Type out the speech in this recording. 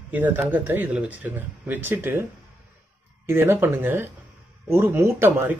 இந்த தங்கத்தை இதில் வச்சுடுங்க. வச்சுட்டு இது என்ன பண்ணுங்க, ஒரு மூட்டை மாதிரி.